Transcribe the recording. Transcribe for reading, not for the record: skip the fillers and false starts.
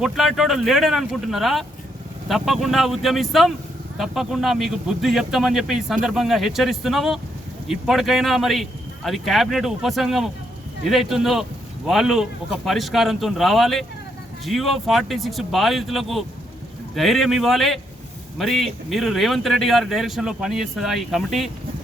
కొట్లాడేటోడు లేడని అనుకుంటున్నారా? తప్పకుండా ఉద్యమిస్తాం, తప్పకుండా మీకు బుద్ధి చెప్తామని చెప్పి ఈ సందర్భంగా హెచ్చరిస్తున్నాము. ఇప్పటికైనా మరి అది క్యాబినెట్ ఉపసంఘం ఏదైతుందో వాళ్ళు ఒక పరిష్కారంతో రావాలి. జియో 46 బాధితులకు ధైర్యం ఇవ్వాలి. మరి మీరు రేవంత్ రెడ్డి గారి డైరెక్షన్లో పనిచేస్తుందా ఈ కమిటీ?